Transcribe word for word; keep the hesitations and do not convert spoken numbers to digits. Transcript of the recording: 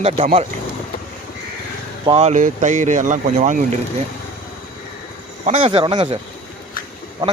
டமால். பால், தயிர் எல்லாம் கொஞ்சம் வாங்க வேண்டியிருக்கு. வணக்கம் சார், வணக்கம் சார். வணக்கம்.